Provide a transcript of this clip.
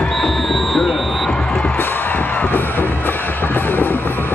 Good.